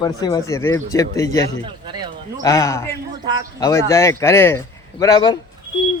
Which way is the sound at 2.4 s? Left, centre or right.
Centre.